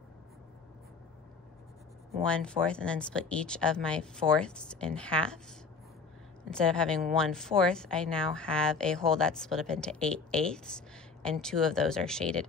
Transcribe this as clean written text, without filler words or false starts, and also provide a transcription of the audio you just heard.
1/4, and then split each of my fourths in half. Instead of having 1/4, I now have a whole that's split up into 8 eighths, and 2 of those are shaded.